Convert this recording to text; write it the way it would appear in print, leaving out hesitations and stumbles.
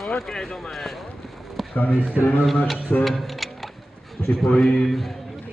Kanistry na značce připojím.